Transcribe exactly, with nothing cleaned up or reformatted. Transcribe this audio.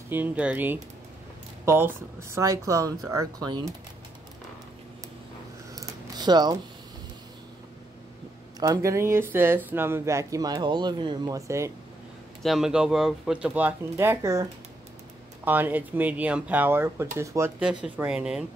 And dirty. Both Cyclones are clean. So, I'm gonna use this and I'm gonna vacuum my whole living room with it. Then I'm gonna go over with the Black and Decker on its medium power, which is what this is ran in.